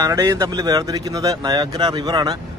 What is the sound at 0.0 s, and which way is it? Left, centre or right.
Speech, centre.